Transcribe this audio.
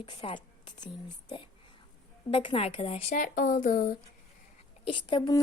Yükselttiğimizde bakın arkadaşlar, oldu. İşte bunu.